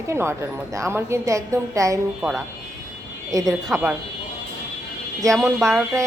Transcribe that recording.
থেকে 9টার মধ্যে। আমার কিন্তু একদম টাইম করা এদের খাবার। যেমন 12টায়।